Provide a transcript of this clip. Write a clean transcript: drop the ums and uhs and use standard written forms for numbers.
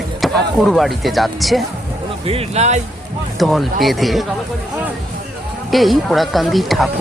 ঠাকুর বাড়িতে যাচ্ছে দল বেঁধে। এই ওড়াকান্দি ঠাকুর।